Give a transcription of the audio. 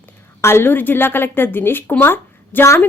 అల్లూరి జిల్లా కలెక్టర్ దినేష్ కుమార్, జామి.